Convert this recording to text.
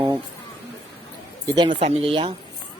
இது என்ன சாமிங்க ஐயா?